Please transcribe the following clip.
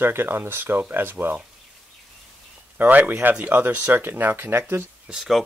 Circuit on the scope as well. Alright, we have the other circuit now connected. The scope